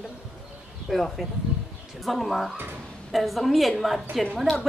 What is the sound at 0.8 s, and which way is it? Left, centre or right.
Speech, centre.